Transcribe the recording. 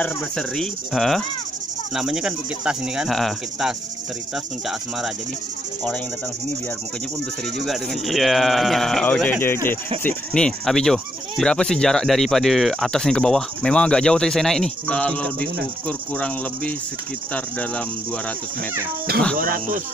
Berseri. Hah? Namanya kan Bukit Tas ini kan, Bukit Tas, Seritas Puncak Asmara. Jadi orang yang datang sini biar mukanya pun berseri juga dengan Iya, oke. Sip. Nih, Abijo, berapa sih jarak daripada atas ni ke bawah? Memang agak jauh tadi saya naik ni. Kalau diukur kurang lebih sekitar dalam 200 meter. 200.